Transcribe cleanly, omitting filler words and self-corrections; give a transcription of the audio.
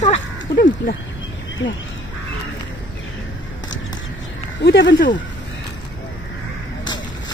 कुटुम ल ल। उता पनि छ।